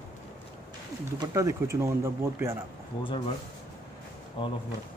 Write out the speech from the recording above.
दुपट्टा देखो चुनौन का, बहुत प्यारा। Four side work, all of work.